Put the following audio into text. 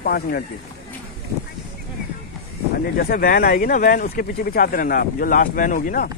5 minute की। जैसे van आएगी ना, वैन उसके पीछे पीछे आते रहना आप, जो लास्ट वैन होगी ना।